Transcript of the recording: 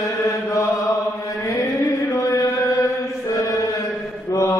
Doamne, miluiește!